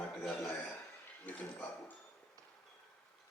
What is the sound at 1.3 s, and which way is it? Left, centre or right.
Speech, centre.